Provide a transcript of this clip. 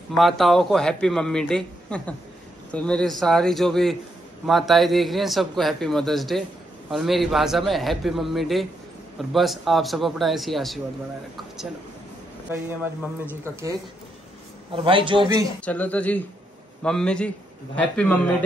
माताओं को happy mummy day. तो मेरी सारी जो भी माताएं देख रही हैं सबको happy mother's day, और मेरी भाषा में happy mummy day. और बस आप सब अपना ऐसे ही आशीर्वाद बनाए रखो। चलो भाई, ये हमारी मम्मी जी का केक। और भाई जो भी, चलो तो जी मम्मी जी happy mummy day.